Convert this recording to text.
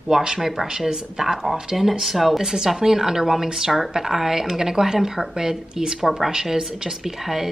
wash my brushes that often. So this is definitely an underwhelming start, but I am gonna go ahead and part with these four brushes just because